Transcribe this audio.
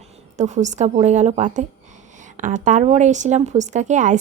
তো ফুচকা পড়ে গেল পাতে। আর তারপরে এসেছিলাম ফুচকা খেয়ে।